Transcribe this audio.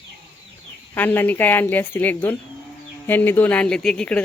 अण्णांनी काय आणले असतील एक दोन, ह्यांनी दोन आणलेत, एक इकडे.